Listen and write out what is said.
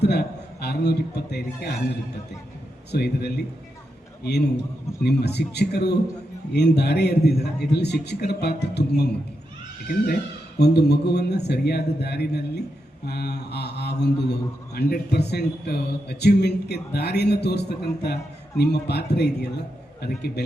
625ಕ್ಕೆ 625. So ಇದರಲ್ಲಿ ಏನು ನಿಮ್ಮ ಶಿಕ್ಷಕರು ಏನು ದಾರಿ ಎರೆದಿದ್ದಾರೆ, ಇದರಲ್ಲಿ ಶಿಕ್ಷಕರ ಪಾತ್ರ ತುಂಬ ಮುಖ್ಯ. ಯಾಕೆಂದರೆ ಒಂದು ಮಗುವನ್ನು ಸರಿಯಾದ ದಾರಿನಲ್ಲಿ ಆ ಒಂದು 100% ಅಚೀವ್ಮೆಂಟ್ಗೆ ದಾರಿಯನ್ನು ತೋರಿಸ್ತಕ್ಕಂಥ ನಿಮ್ಮ ಪಾತ್ರ ಇದೆಯಲ್ಲ, ಅದಕ್ಕೆ ಬೆಲೆ.